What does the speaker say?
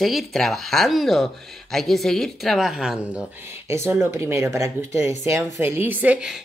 Seguir trabajando, hay que seguir trabajando. Eso es lo primero, para que ustedes sean felices.